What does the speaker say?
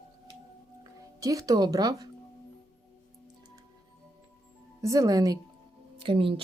Ті, хто обрав зелений камінчик.